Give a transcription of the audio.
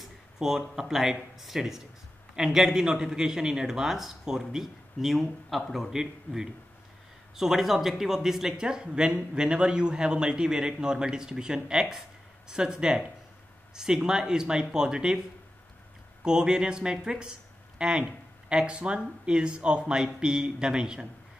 For applied statistics and get the notification in advance for the new uploaded video. So what is the objective of this lecture? Whenever you have a multivariate normal distribution X such that sigma is my positive covariance matrix and x1 is of my p dimension.